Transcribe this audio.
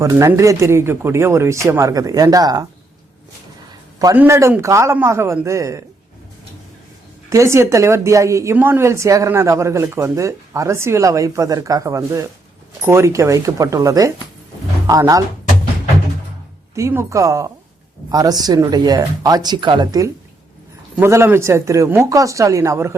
ஒரு நன்றியை தெரிவிக்கக்கூடிய ஒரு விஷயமா இருக்குது. ஏண்டா பன்னெடும் காலமாக வந்து தேசிய தலைவர் தியாகி இம்மானுவேல் சேகரனார் அவர்களுக்கு வந்து அரசு விழா வைப்பதற்காக வந்து கோரிக்கை வைக்கப்பட்டுள்ளது. ஆனால் திமுக அரசினுடைய ஆட்சி காலத்தில் முதலமைச்சர் திரு மு.க. ஸ்டாலின் அவர்கள்.